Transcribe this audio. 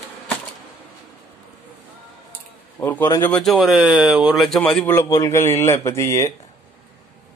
ஒரு குறைஞ்சபட்சம் ஒரு 1 லட்சம் மதிப்புள்ள பொருட்கள் இல்லை இப்போதைக்கு.